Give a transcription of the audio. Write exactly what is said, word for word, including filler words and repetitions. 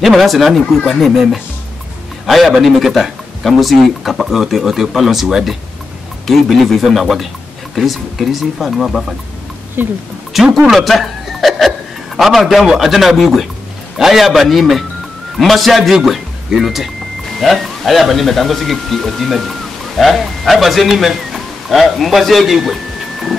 Ị mara sị na a na-ekwu ekwu, a na-eme eme. Anyị aba n'ime kịta ka m gosi gị ka pa- ote ote palọ si wee dị, ka ị believe ife m na-agwa gị. Kedu isi ife anụ abụ afa gị? Chukwu lọta. Aba nke mbụ aja na-agba igwe. Anyị aba n'ime mgbasịa dị igwe ilute. Anyị aba n'ime ka m gosi gị ka otu ime dị. Anyị gbazie n'ime, mgbazie gị igwe.